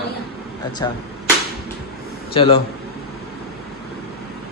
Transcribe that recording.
अच्छा चलो।